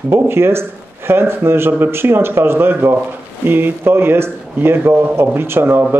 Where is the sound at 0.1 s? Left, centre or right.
Right.